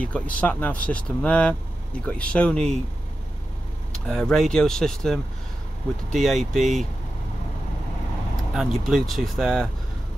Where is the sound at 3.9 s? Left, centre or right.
Centre.